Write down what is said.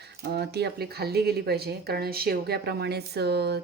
ती आपली खाल्ली गेली पाहिजे, कारण शेवग्याप्रमाणेच.